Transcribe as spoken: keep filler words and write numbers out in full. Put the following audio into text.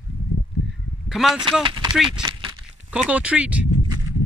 Come on, let's go. Treat. Coco, treat.